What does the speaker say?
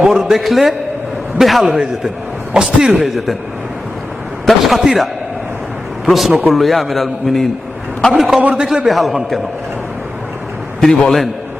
কবর দেখলে বেহাল হয়ে যেতেন, অস্থির হয়ে যেতেন। তার সাথীরা প্রশ্ন করলো, ইয়া আমিরাল মুমিনিন, আপনি কবর দেখলে বেহাল হন কেন? তিনি বলেন,